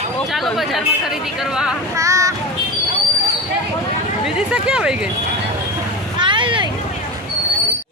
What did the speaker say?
ચાલો બજારમાં ખરીદી કરવા. હા. બીજી ક્યાં વહી ગઈ?